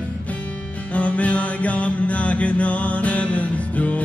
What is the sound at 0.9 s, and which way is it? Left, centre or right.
Mantra, left.